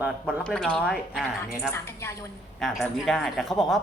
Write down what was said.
ปิดปลดล็อกเรียบร้อย เนี่ยครับ 3กันยายน แบบนี้ได้ แต่เขาบอกว่า